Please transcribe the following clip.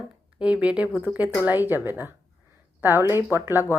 এই বেডে ভুতুকে তোলাই যাবে না, তাহলেই পটলা।